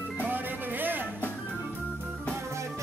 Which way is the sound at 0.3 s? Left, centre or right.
Right.